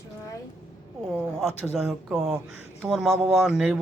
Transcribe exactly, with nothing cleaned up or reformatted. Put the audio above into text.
হয়। ও আচ্ছা, যাই হোক, ও, তোমার মা বাবা নেই।